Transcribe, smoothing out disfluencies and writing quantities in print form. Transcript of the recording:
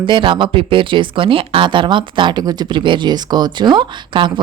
ముందే రవ్వ ప్రిపేర్ చేసుకొని ఆ తర్వాత తాటిగుజ్జు ప్రిపేర్ చేసుకోవచ్చు. కాకపోతే